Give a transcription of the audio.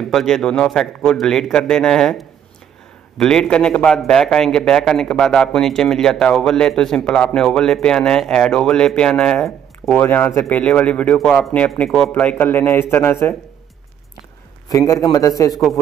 Simple ये दोनों effect को डिलीट कर देना है। डिलीट करने के बाद बैक आएंगे। बैक आने के बाद आपको नीचे मिल जाता है ओवरले, तो सिंपल आपने ओवरले पे आना है, ऐड ओवरले पे आना है और यहाँ से पहले वाली वीडियो को आपने अपने को अप्लाई कर लेना है। इस तरह से फिंगर की मदद से इसको।